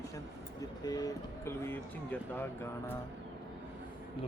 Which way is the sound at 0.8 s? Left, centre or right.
Centre.